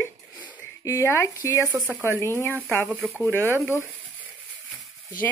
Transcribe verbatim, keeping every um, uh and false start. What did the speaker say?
E aqui essa sacolinha, tava procurando. Gente,